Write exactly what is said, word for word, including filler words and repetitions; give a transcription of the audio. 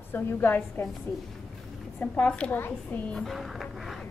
So you guys can see. It's impossible to see.